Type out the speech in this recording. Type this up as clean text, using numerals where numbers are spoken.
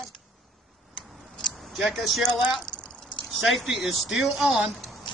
Jack that shell out. Safety is still on.